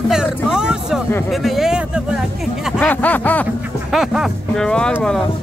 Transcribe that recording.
Hermoso, que me llegue hasta por aquí. ¡Qué bárbara!